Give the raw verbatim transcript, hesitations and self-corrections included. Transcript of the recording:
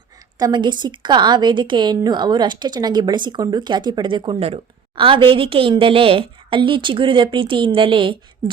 ತಮಗೆ ಸಿಕ್ಕ ಆ ವೇದಿಕೆಯನ್ನು ಅವರು ಅಷ್ಟೇ ಚೆನ್ನಾಗಿ ಬಳಸಿಕೊಂಡು ಖ್ಯಾತಿ ಪಡೆದುಕೊಂಡರು. ಆ ವೇದಿಕೆಯಿಂದಲೇ, ಅಲ್ಲಿ ಚಿಗುರಿದ ಪ್ರೀತಿಯಿಂದಲೇ.